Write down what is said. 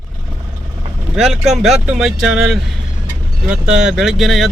Welcome back to my channel. ಇವತ್ತು ಬೆಳಗ್ಗೆನೇ.